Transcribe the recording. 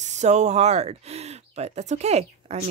So hard, but that's okay.